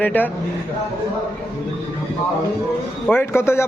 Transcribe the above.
এটা ওয়েট কত?